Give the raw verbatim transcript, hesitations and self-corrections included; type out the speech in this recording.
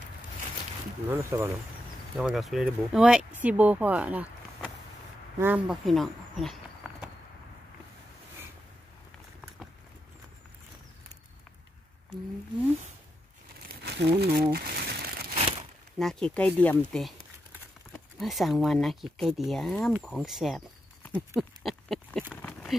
Non, là, ça va, là. Là, regarde, celui-là, il est beau. Ouais, c'est beau พ่อนะงามบ่พี่น้องพ่อนะอืมหูหนูนาขี้ไก่เดียมเตะมาสั่งว่านาขี้ไก่เดียมของแสบ